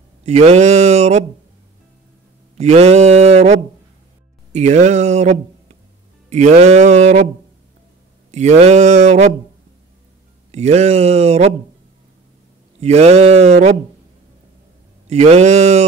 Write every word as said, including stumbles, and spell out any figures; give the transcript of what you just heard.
يا رب، يا رب، يا رب، يا رب، يا رب، يا رب، يا رب، يا.